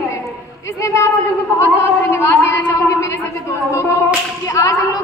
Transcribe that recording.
इसलिए मैं आप सभी को बहुत बहुत धन्यवाद देना चाहूँगी मेरे सभी दोस्तों को कि आज हम लोग।